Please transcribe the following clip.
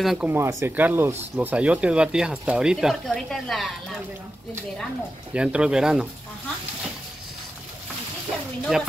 Empiezan como a secar los ayotes, va, tía, hasta ahorita. Sí, porque ahorita es el verano. Ya entró el verano. Ajá. Y sí se arruinó. Ya.